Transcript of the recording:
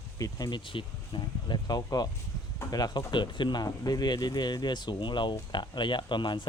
ปิดให้มิดชิดนะและเขาก็ เวลาเขาเกิดขึ้นมาเรื่อยๆเรื่อยๆเรื่อยๆสูงเรากะระยะประมาณ